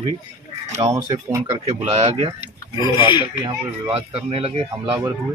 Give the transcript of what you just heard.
भी गांव से फ़ोन करके बुलाया गया। वो लोग आकर के यहाँ पर विवाद करने लगे, हमलावर हुए।